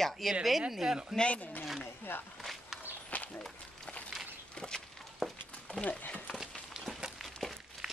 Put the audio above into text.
Ja, hjir binnen. Nee, nee, nee, nee. Ja. Nee. Nee.